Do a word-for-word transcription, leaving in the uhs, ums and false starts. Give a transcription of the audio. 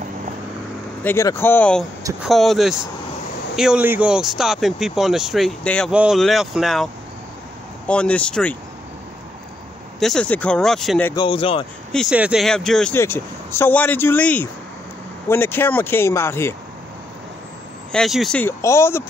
They get a call to call this illegal stopping people on the street. They have all left now on this street. This is the corruption that goes on. He says they have jurisdiction. So why did you leave when the camera came out here? As you see, all the